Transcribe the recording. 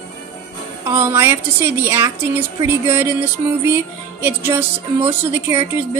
I have to say the acting is pretty good in this movie. It's just most of the characters.